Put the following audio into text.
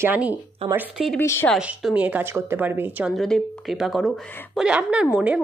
জানি, আমার স্থির বিশ্বাস তুমি এ কাজ করতে পারবে। চন্দ্রদেব কৃপা করো বলে আপনার মনের।